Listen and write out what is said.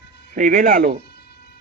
सेवेला आलो.